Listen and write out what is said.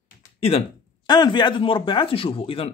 إذا n في عدد مربعات نشوفوا. إذا.